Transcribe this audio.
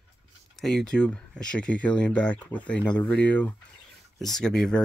Hey YouTube, SJK Killian back with another video. This is going to be a very